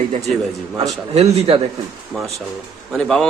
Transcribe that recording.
জি ভাই জি, মাশাআল্লাহ। হেলদিটা দেখেন। মাশাআল্লাহ, মানে বাবা।